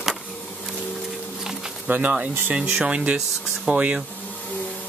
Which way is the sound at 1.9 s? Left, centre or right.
Right.